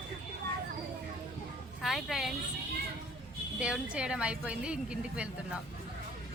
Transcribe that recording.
Hi friends, దేవుని చేయడం అయిపోయింది, ఇంకింటికి వెళ్తున్నాం.